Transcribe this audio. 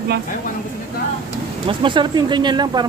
Ma. Mas masarap yung ganyan lang para.